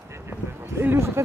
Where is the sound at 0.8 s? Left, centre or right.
Right.